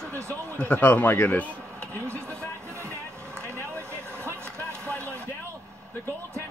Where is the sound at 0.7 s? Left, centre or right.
Left.